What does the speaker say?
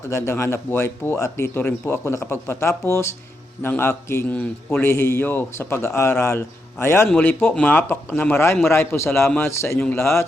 Napakagandang hanap buhay po at dito rin po ako nakapagpatapos ng aking kolehiyo sa pag-aaral. Ayan, muli po, na maraming maraming po salamat sa inyong lahat.